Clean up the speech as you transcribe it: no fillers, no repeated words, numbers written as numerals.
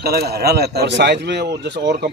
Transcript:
Colour हरा रहता है। और साइज में और जैसे और कम।